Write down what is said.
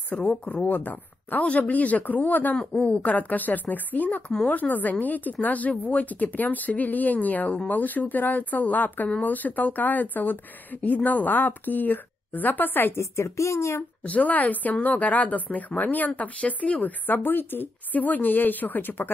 Срок родов. А уже ближе к родам у короткошерстных свинок можно заметить на животике прям шевеление. Малыши упираются лапками, малыши толкаются, вот видно лапки их. Запасайтесь терпением. Желаю всем много радостных моментов, счастливых событий. Сегодня я еще хочу показать.